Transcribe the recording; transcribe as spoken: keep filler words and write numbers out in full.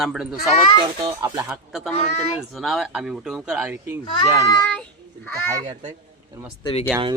पर्यंत स्वागत करतो आपल्या हक्काचा मराठी चॅनलचं नाव आहे आम्ही मोठे ओंकार आगरी किंग जय हनुमान. हाय करताय तर मस्तपैकी.